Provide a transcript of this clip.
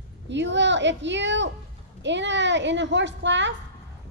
You will, if you, in a horse class,